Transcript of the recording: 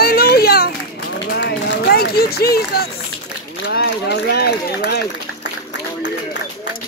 Hallelujah. All right, all right. Thank you, Jesus. All right, all right, all right. Oh, yeah.